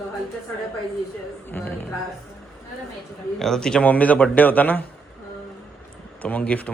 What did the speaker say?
हलक्या साड्या पाहिजे, त्रास. आता तिच्या मम्मीचा बड्डे होता ना, तर मग गिफ्ट.